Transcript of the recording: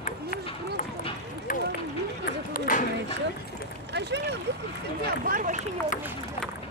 Может, просто юбка закручена и все. А еще у него битка всегда бар вообще невозможно сделать.